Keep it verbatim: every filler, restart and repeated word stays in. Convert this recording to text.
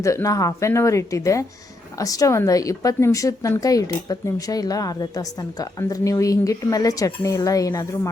ನಾ half an hour ಇಟ್ಟಿದ್ದೆ ಅಷ್ಟೇ. ಒಂದು ಇಪ್ಪತ್ತು ನಿಮಿಷದ ತನಕ ಇಡ್ರಿ, ಇಪ್ಪತ್ತು ನಿಮಿಷ ಇಲ್ಲ ಅರ್ಧ ತಾಸು ತನಕ. ಅಂದ್ರೆ ನೀವು ಹಿಂಗಿಟ್ಟ ಮೇಲೆ ಚಟ್ನಿ ಎಲ್ಲ ಏನಾದರೂ.